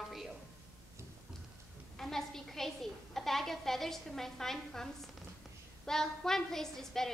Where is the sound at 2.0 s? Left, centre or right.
Centre.